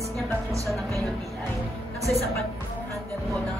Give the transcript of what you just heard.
Niya bakit siya nagka-UTI? Kasi sa pag-handle po ng